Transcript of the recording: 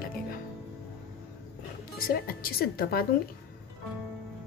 लगेगा। इसे मैं अच्छे से दबा दूंगी।